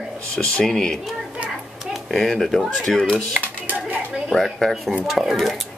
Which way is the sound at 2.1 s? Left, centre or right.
Centre.